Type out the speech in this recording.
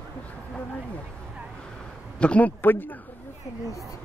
Так мы. Придется лезть.